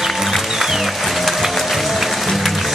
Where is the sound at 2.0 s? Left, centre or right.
Centre.